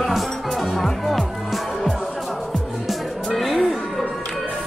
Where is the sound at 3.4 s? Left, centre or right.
Centre.